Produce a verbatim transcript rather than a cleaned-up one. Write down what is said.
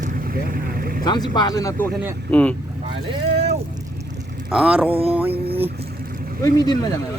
สามสิบบาทเลยนะตัวแค่เนี้ย อืม ตายแล้ว อร่อย เฮ้ยมีดินมาจากไหนวะ